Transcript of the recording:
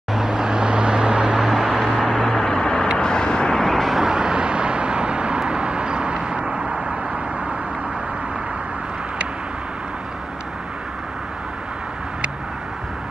(no speech)